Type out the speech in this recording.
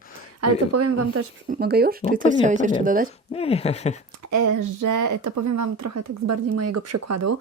Ale to powiem Wam też, mogę już? Czy coś No pewnie, pewnie. chciałeś jeszcze dodać? Nie. Że to powiem Wam trochę tak z bardziej mojego przykładu.